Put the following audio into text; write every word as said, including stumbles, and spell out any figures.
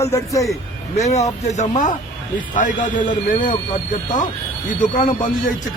తడిచాయి, మేమే ఆఫ్ చేసామ్మా, మీ స్థాయి కాదు వెళ్ళారు, మేమే అడ్డుకెడతాం, ఈ దుకాణం బంద్ చేయించి.